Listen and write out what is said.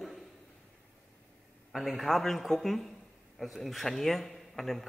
An den Kabeln gucken, also im Scharnier, an dem